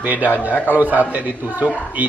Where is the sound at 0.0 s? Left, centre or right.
Right.